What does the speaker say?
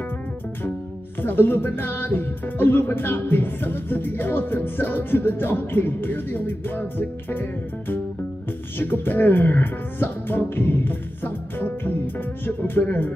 Illuminati, Illuminati, sell it to the elephant, sell it to the donkey. We're the only ones that care. Sugar bear, sock monkey, sock monkey, sugar bear.